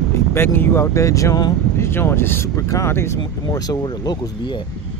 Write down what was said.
They begging you out that joint. This joint just super calm. I think it's more so where the locals be at.